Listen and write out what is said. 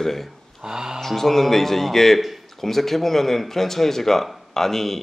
네. 줄 섰는데 이제 이게 검색해 보면은 프랜차이즈가 아니.